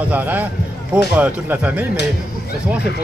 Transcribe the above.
Horaires pour toute la famille, mais ce soir, c'est pour